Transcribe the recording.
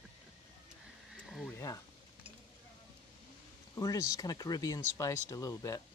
Oh yeah. I wonder if it's kind of Caribbean spiced a little bit.